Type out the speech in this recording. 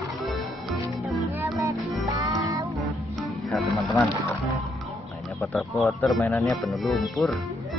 Lihat teman-teman, mainnya kotor-kotor, mainannya penuh lumpur.